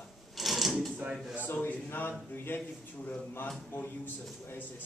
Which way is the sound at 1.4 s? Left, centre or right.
Left.